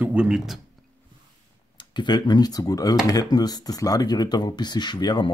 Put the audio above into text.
Uhr mit. Gefällt mir nicht so gut. Also die hätten das Ladegerät einfach ein bisschen schwerer machen.